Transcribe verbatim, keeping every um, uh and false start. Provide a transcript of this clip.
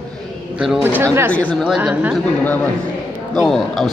Pero antes Muchas gracias. De que se me vaya, un segundo nada más. No, a